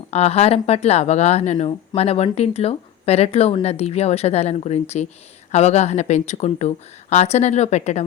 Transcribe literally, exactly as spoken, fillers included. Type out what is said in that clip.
ఆహారం పట్ల అవగాహనను, మన వంటింట్లో పెరట్లో ఉన్న దివ్య ఔషధాలను గురించి అవగాహన పెంచుకుంటూ ఆచరణలో పెట్టడం.